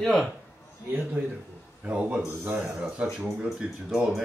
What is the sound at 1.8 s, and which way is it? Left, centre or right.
Speech, centre.